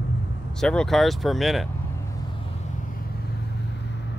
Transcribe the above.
Several cars per minute.